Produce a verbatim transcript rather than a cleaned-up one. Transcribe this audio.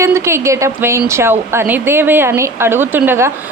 ఎందుకు ఈ గెటప్ వేయించావు అని దేవయాని అడుగుతుండగా.